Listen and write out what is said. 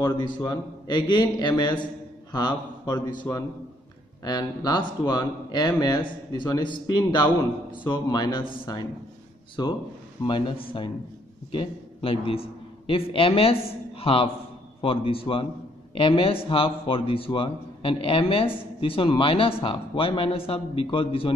For this one, again ms half for this one, and last one ms, this one is spin down, so minus sign, so minus sign, okay, like this. If ms half for this one, ms half for this one, and ms this one minus half. Why minus half? Because this one